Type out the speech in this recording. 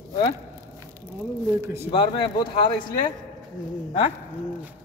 हैं? मालूम नहीं कैसे। बाहर में बहुत हार है इसलिए। हाँ?